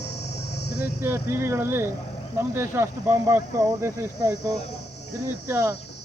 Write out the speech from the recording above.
ದಿನನಿತ್ಯ ಟಿವಿಗಳಲ್ಲಿ ನಮ್ಮ ದೇಶ ಅಷ್ಟು ಬಾಂಬ್ ಹಾಕ್ತು, ಅವ್ರ ದೇಶ ಇಷ್ಟ ಆಯಿತು, ದಿನನಿತ್ಯ.